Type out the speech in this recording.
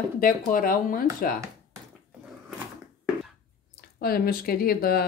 Decorar o manjar. Olha, meus queridos,